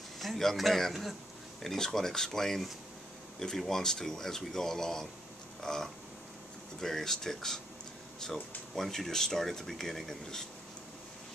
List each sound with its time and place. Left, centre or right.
0.2 s a man's voice: centre
5.6 s a sound: centre
6.8 s speech: centre